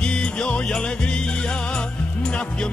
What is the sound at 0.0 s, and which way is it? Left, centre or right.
Music, centre.